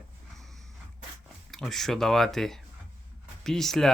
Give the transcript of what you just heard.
Ось що давати після.